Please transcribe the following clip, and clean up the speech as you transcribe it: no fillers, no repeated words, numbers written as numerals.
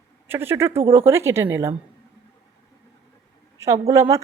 ছোটো ছোটো টুকরো করে কেটে নিলাম। সবগুলো আমার।